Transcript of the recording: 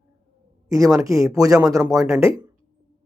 ఇది మనకి పూజా మందిరం పాయింట్ అండి.